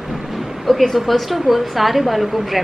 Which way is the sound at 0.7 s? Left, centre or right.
Centre.